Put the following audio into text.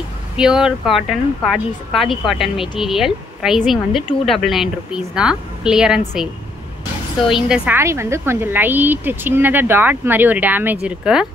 Pure cotton, khadi cotton material. Pricing வந்து 299 rupees தான், clearance sale. So இந்த சாரீ வந்து கொஞ்சம் லைட்டு சின்னதாக டாட் மாதிரி ஒரு டேமேஜ் இருக்குது.